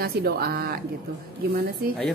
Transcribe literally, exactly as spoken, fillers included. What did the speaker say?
Ngasih doa gitu. Gimana sih? Ayah.